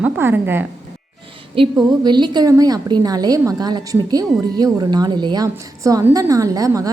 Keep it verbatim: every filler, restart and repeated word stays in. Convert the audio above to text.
பாருங்கள். இப்போது வெள்ளிக்கிழமை அப்படின்னாலே மகாலட்சுமிக்கு உரிய ஒரு நாள் இல்லையா? ஸோ அந்த நாளில் மகா